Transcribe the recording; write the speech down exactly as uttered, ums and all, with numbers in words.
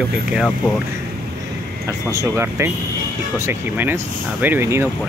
Que queda por Alfonso Ugarte y José Jiménez, haber venido por